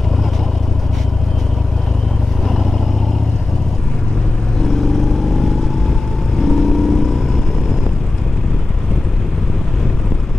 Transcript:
(no speech)